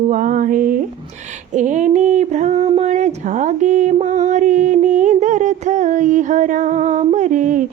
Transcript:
વાહે. એની બ્રાહ્મણ જાગી મારી નીંદર થઈ હરામ રે.